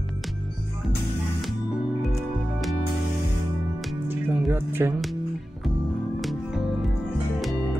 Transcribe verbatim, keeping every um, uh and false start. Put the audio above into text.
ចឹងវាអត់ចេញ។